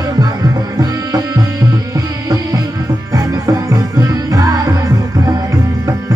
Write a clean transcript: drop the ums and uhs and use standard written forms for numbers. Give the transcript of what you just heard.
मर्दनी। तन सन श्रृंगार मुखड़ी।